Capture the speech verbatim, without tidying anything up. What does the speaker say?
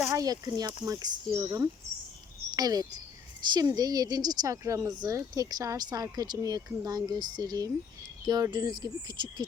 Daha yakın yapmak istiyorum. Evet. Şimdi yedinci çakramızı tekrar sarkacımı yakından göstereyim. Gördüğünüz gibi küçük küçük.